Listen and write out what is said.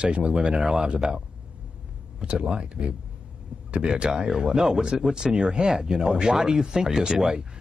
With women in our lives about what's it like to be a guy or what? No, what's in your head, you know? Oh, sure. Why do you think this way?